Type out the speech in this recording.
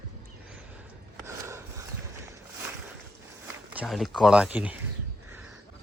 ചളിക്കൊളാക്കിനി.